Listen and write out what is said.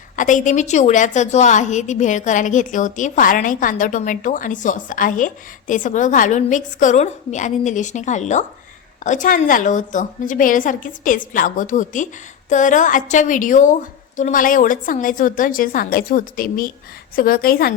आता इथे मी चिवड्याचा जो आहे ती भेळ करायला घेतली होती. फार नाही, कांदा, टोमॅटो आणि सॉस आहे, ते सगळं घालून मिक्स करून मी आणि निलेशने खाल्लं. छान झालं होतं, म्हणजे भेळसारखीच टेस्ट लागत होती. तर आजच्या व्हिडिओतून मला एवढंच सांगायचं होतं, जे सांगायचं होतं ते मी सगळं काही सांगितलं.